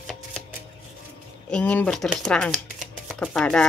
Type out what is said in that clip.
Ingin berterus terang kepada